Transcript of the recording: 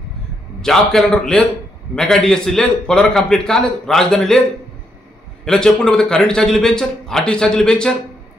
Job calendar లేదు, mega DSC లేదు, Polavaram complete కాలేదు, రాజధాని లేదు. ఇలా చెప్పుకుంటే పోతే కరెంటు ఛార్జీలు పెంచారు, ఆర్టీసీ ఛార్జీలు పెంచారు.